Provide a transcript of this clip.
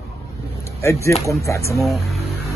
Ɛgye contract no.